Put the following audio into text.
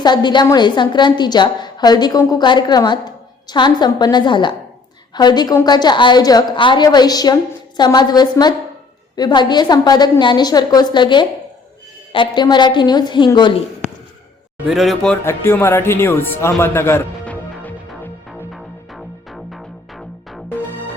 साथ दिल्यामुळे संक्रांतीच्या हळदी कुंकू कार्यक्रमात छान संपन्न झाला. हळदी कुंकाच्या आयोजक आर्य वैश्य समाज वसमत, विभागीय संपादक Dnyaneshwar कोसलगे, active Marathi news, Hingoli. Bureau report, active Marathi news, Ahmednagar.